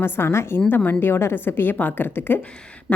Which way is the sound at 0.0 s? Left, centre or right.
Left.